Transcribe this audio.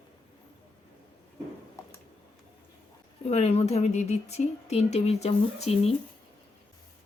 এবার এর মধ্যে আমি দিয়ে দিচ্ছি 3 টেবিল চামচ চিনি।